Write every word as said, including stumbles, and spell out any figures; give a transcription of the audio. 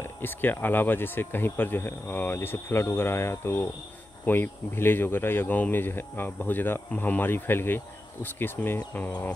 इसके अलावा जैसे कहीं पर जो है जैसे फ्लड वगैरह आया तो कोई विलेज वगैरह या गांव में जो है बहुत ज़्यादा महामारी फैल गई, तो उस केस में।